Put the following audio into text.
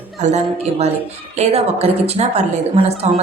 ఫలదానం ఇవ్వాలి. లేదా ఒక్కరికి ఇచ్చినా పర్లేదు, మన స్తోమత.